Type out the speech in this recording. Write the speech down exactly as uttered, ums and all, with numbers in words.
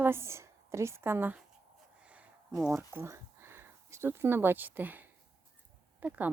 Тріскана морква. Ось тут вона, бачите, така.